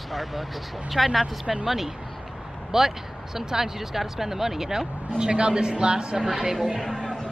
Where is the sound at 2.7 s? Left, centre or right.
Centre.